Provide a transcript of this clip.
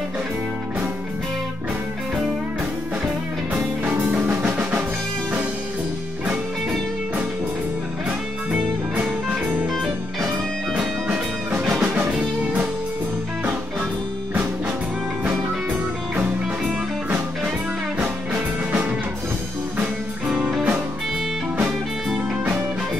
(no speech)